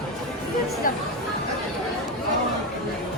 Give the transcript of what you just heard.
이거 진짜.